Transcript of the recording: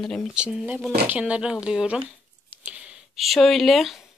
İçinde. Bunu kenara alıyorum. Şöyle.